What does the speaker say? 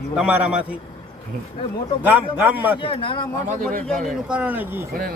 તમારામાંથી, ગામમાંથી. નાના માણસો મરી જાય ને એનું કારણ જ ઈ છે.